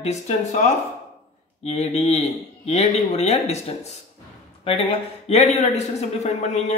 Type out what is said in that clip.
Distance of AD, AD உடைய distance, ரைட்டுங்களா? ஏடி உடைய டிஸ்டன்ஸ் எப்படி ஃபைண்ட் பண்ணுவீங்க?